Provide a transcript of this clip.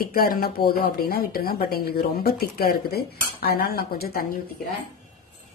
திக்காக இருந்தால் போதும் அப்படின்னா விட்டுருங்க. பட் எங்களுக்கு ரொம்ப திக்காக இருக்குது, அதனால நான் கொஞ்சம் தண்ணி ஊற்றிக்கிறேன்.